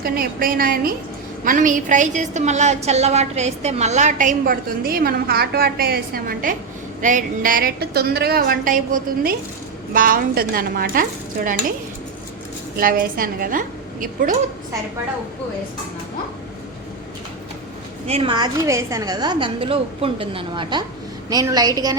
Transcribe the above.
కానీ ఎప్పుడైనా కానీ మనం ఈ ఫ్రై చేస్తే మళ్ళీ చల్ల వాటర్ వేస్తే మళ్ళీ టైం పడుతుంది. మనం హాట్ వాటర్ వేసామంటే డైరెక్ట్ తొందరగా వంట అయిపోతుంది, బాగుంటుంది అనమాట. చూడండి, ఇలా వేసాను కదా. ఇప్పుడు సరిపడా ఉప్పు వేసుకున్నాము. నేను మాజీ వేసాను కదా, అందులో ఉప్పు ఉంటుందన్నమాట. నేను లైట్గానే.